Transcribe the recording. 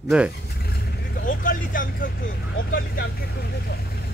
네. 이렇게 엇갈리지 않게끔 해서.